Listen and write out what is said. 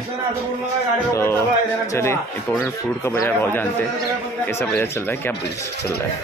तो चलिए, imported fruit का बाज़ार भाव जानते हैं, कैसा बाजार चल रहा है, क्या चल रहा है।